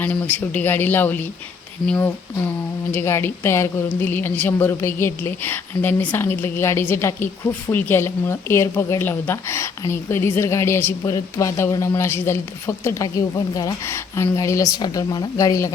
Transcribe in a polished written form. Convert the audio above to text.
आणि मग शेवटी गाडी लावली त्यांनी, म्हणजे गाडी तयार करून दिली आणि 100 रुपये घेतले. आणि त्यांनी सांगितलं की गाडीची टाकी खूप फुल केल्यामुळं एअर पकडला होता आणि कधी जर गाडी अशी परत वातावरणामुळे अशी झाली तर फक्त टाकी ओपन करा आणि गाडीला स्टार्टर मारा, गाडीला.